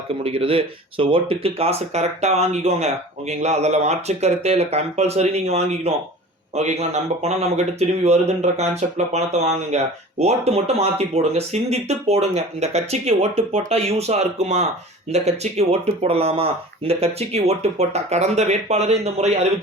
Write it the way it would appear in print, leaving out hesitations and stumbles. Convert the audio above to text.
முடிகிறது. ஸோ ஓட்டுக்கு காசு கரெக்டாக வாங்கிக்கோங்க, ஓகேங்களா? அதில் மாற்று கருத்தே இல்லை, கம்பல்சரி நீங்கள் வாங்கிக்கணும், ஓகேங்களா? நம்ம பணம் நம்மக்கிட்ட திரும்பி வருதுன்ற கான்செப்ட்ல பணத்தை வாங்குங்க. ஓட்டு மட்டும் மாற்றி போடுங்க, சிந்தித்து போடுங்க. இந்த கட்சிக்கு ஓட்டு போட்டால் யூஸாக இருக்குமா? இந்த கட்சிக்கு ஓட்டு போடலாமா? இந்த கட்சிக்கு ஓட்டு போட்டா கடந்த வேட்பாளரை இந்த முறை அறிவிச்சு.